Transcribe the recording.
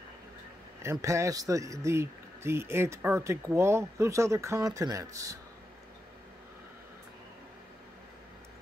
And past the Antarctic wall, there's other continents.